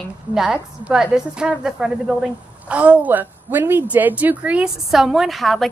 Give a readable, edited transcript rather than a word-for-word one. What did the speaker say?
Next, but this is kind of the front of the building. Oh, when we did do Greece, someone had